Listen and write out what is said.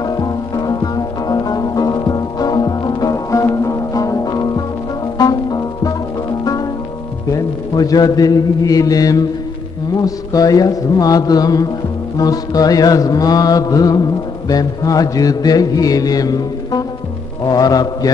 Ben hoca değilim, muska yazmadım, muska yazmadım, ben hacı değilim. Arap.